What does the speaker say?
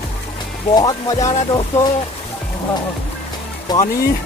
बहुत मजा आ रहा है दोस्तों। पानी।